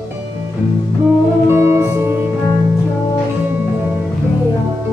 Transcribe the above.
못이 박혀있는.